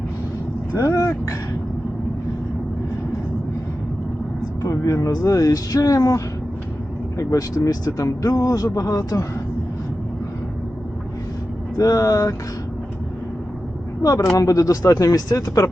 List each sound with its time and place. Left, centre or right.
0.7 s speech: left
4.6 s speech: left
11.8 s speech: left
14.0 s speech: left